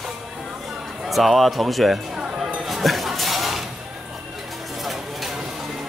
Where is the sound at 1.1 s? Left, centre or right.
Centre.